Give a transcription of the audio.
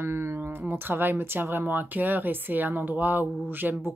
Mon travail me tient vraiment à cœur et c'est un endroit où j'aime beaucoup.